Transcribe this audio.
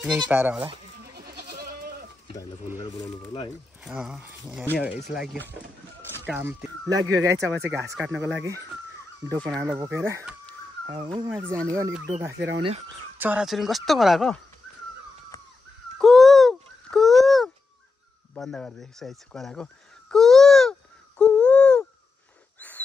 यही पारा होला। दाइलाई फोन गरेर बोलाउनु पर्ला होइन। यहाँ लाग्यो काम लाग्यो गाइस। अब चाहिँ घाँस काट्नको लागि डोको नालो बोकेर ऊ माथि जाने हो अनि एक डोको घाँस लिएर आउने हो। चराचुरुङ कस्तो कराएको, कु कु बन्द गरिदिए साइज कराएको कु कु।